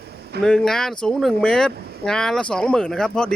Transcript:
หนึ่งงานสูง 1 เมตร งานละ20,000นะครับเพราะ